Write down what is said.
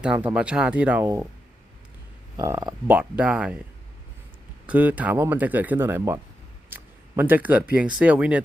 ตามธรรมชาติที่เรา บอทได้ คือถามว่ามันจะเกิดขึ้นตรงไหนบอท มันจะเกิดเพียงเสี้ยววินา